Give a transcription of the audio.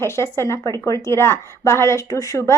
ಯಶಸ್ಸನ್ನು ಪಡ್ಕೊಳ್ತೀರಾ. ಬಹಳಷ್ಟು ಶುಭ.